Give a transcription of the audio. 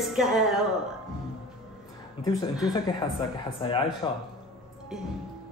كاع. انت واش كي حاسه عايشه؟ إيه.